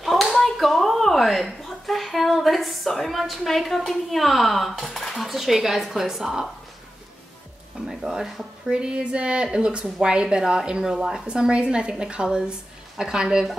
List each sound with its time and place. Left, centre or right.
0.0 s clapping: centre
7.9 s a woman's voice: centre
8.6 s a woman's voice: centre